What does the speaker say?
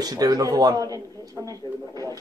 Should do another one. It's funny.